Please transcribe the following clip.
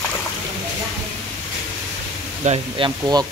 Đây em Coca.